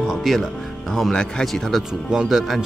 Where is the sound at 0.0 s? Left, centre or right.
Centre.